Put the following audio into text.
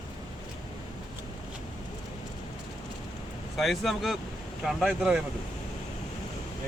Size നമുക്ക് കണ്ടാൽ ഇത്ര അറിയാൻ പറ്റും.